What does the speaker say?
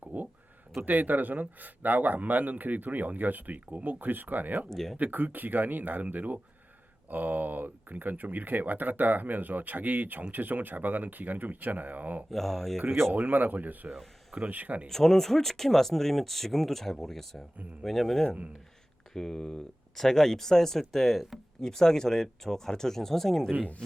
있고 또 때에 따라서는 나하고 안 맞는 캐릭터를 연기할 수도 있고 뭐 그랬을 거 아니에요? 예. 근데 그 기간이 나름대로 그러니까 좀 이렇게 왔다 갔다 하면서 자기 정체성을 잡아가는 기간이 좀 있잖아요. 아, 예, 그런 게 그렇죠. 얼마나 걸렸어요? 그런 시간이. 저는 솔직히 말씀드리면 지금도 잘 모르겠어요. 왜냐면은 그 제가 입사했을 때 입사하기 전에 저 가르쳐 주신 선생님들이.